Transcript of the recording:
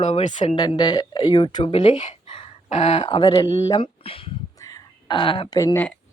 Followers ഉണ്ട് എന്റെ യൂട്യൂബിൽ. അവരെല്ലാം പിന്നെ.